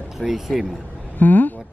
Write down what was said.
Tourism.